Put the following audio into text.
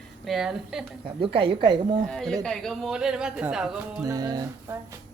แม่น ครับอยู่ไก่อยู่ไก่ก็โม อยู่ไก่ก็โมเลยมาแต่เสาก็โมเนาะไป